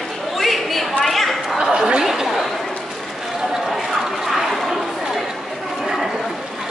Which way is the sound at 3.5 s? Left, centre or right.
Centre.